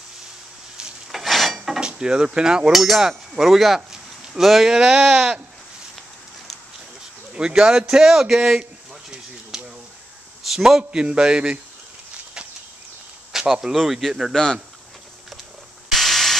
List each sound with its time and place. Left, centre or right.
1.1 s dishes: centre
1.8 s livestock: centre
2.7 s speech: centre
4.7 s a man's voice: centre
7.3 s a man's voice: centre
9.5 s a sound: centre
10.4 s a man's voice: centre
10.8 s a sound: centre
13.3 s a man's voice: centre
14.3 s speech: centre
15.9 s a sound: centre